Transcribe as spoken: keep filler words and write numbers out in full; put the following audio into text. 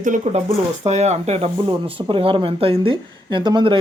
రైతులకు డబ్బులు వస్తాయా అంటే డబ్బులు నష్టపరిహారం ఎంత అయింది, ఎంతమంది?